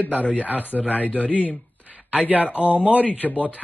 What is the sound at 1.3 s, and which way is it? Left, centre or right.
Speech, left.